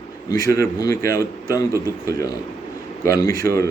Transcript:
মিশরের ভূমিকা অত্যন্ত দুঃখজনক, কারণ মিশর।